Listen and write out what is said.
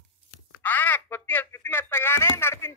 కొద్దిగా శృతి మెత్తగానే నడిపించాలి.